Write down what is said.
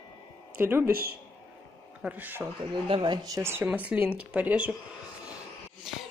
Ты любишь? Хорошо, тогда давай. Сейчас еще маслинки порежу.